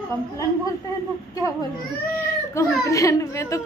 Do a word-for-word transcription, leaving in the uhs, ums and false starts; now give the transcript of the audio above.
Complain बोलते हैं ना, क्या बोलते हैं कंप्लेन में तो।